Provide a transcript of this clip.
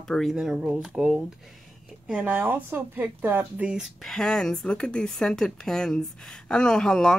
Coppery than a rose gold. And I also picked up these pens. Look at these scented pens. I don't know how long